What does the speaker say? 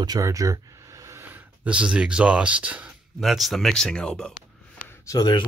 Charger. This is the exhaust. That's the mixing elbow. So there's